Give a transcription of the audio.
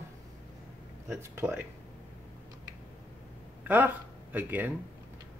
Let's play. Ah, again.